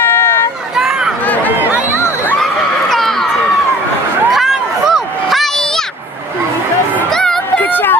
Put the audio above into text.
Kung Fu! Hiya! Good job.